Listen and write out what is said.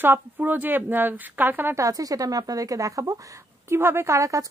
সব পুরো যে কারখানাটা আছে সেটা আমি আপনাদেরকে দেখাবো, কিভাবে কারা কাজ।